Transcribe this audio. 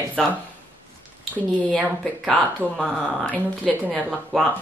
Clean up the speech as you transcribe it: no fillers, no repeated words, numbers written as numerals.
Quindi è un peccato, ma è inutile tenerla qua.